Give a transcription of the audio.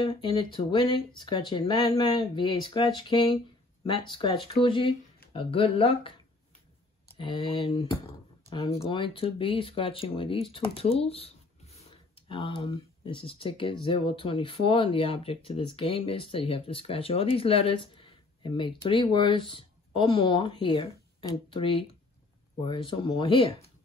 In It to Win It, Scratching Madman, VA Scratch King, Matt Scratch Coogee. A good luck. And I'm going to be scratching with these two tools. This is ticket 024, and the object to this game is that you have to scratch all these letters and make 3 words or more here and 3 words or more here.